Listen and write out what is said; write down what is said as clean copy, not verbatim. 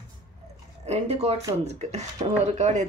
ரெண்டு கார்ட்ஸ் வந்திருக்கு. ஒரு கார்டு.